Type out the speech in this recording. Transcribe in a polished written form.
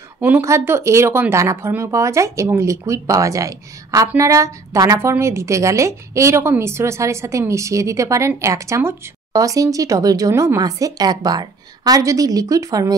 অনুখাদ্য এই রকম দানা ফর্মেও পাওয়া যায় এবং লিকুইড পাওয়া যায়। আপনারা দানা ফর্মে দিতে গেলে এই রকম মিশ্র সারের সাথে মিশিয়ে দিতে পারেন 1 চামচ 10 ইঞ্চি টবের জন্য মাসে একবার। আর যদি লিকুইড ফর্মে